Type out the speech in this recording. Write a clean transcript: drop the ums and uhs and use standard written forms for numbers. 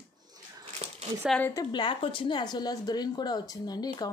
ఈసారి అయితే బ్లాక్ వచ్చింది, as well as green కూడా వచ్చిందండి. ఈ.